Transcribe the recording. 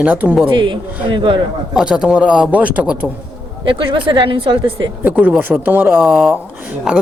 না তুমি বড়? জি, আমি বড়। আচ্ছা, তোমার বয়সটা কত? 21 বছর রানিং চলতেছে। 21 বছর। তোমার আগে।